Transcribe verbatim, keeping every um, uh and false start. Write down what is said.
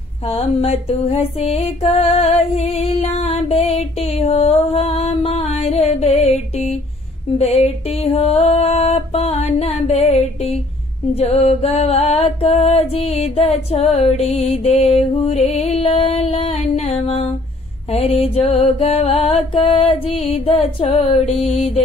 हम तुहसे कहिला बेटी हो हमार बेटी, बेटी हो अपन बेटी, जोगवा क जिद छोड़ी देहु रे ललनवा, हरे जोगवा क जिद छोड़ी दे।